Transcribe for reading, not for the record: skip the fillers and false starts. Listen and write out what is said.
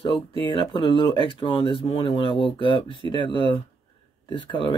Soaked in. I put a little extra on this morning when I woke up. You see that little discoloration?